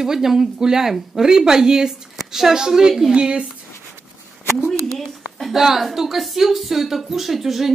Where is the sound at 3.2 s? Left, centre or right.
Right.